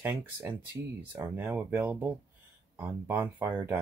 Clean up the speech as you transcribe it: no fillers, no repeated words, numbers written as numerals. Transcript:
Tanks and tees are now available on bonfyre.